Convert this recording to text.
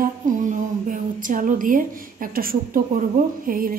উচ্ছে আলু দিয়ে একটা শুক্তো করব। এই।